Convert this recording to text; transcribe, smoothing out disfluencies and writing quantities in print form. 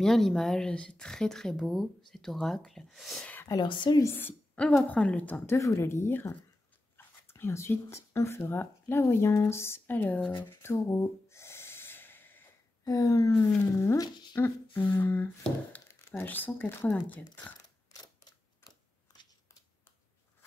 Bien l'image, c'est très très beau cet oracle. Alors celui-ci, on va prendre le temps de vous le lire. Et ensuite, on fera la voyance. Alors, taureau. Page 184.